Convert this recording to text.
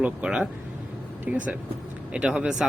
করা, ঠিক আছে। এটা হবে।